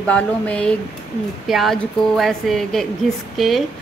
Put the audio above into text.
बालों में प्याज को ऐसे घिस के।